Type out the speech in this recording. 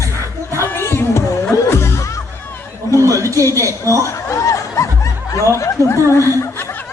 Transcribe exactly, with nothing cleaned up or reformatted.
กูเท่านี้ มึงเหมือนลิเกเด็กเนาะ เหรอ หลวงตา